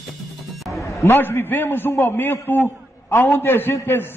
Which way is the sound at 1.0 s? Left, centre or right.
Left.